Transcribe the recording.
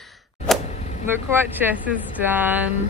Look what Jess has done.